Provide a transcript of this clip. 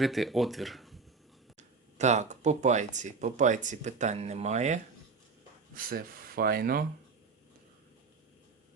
Отвір. Так, по пайці. По пайці питань немає. Все файно.